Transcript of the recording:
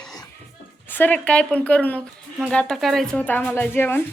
Sir काय पण करू नको. मग आता करायचं होतं आम्हाला जेवण.